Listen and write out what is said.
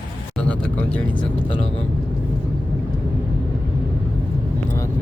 Na taką dzielnicę hotelową. No, a tu